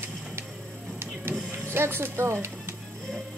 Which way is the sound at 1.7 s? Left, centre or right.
Right.